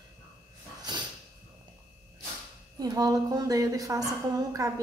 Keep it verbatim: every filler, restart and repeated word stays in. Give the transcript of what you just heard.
Enrola com o dedo e faça como um cabinho.